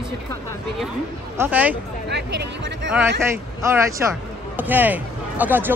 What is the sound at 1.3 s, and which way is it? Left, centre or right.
Speech, centre.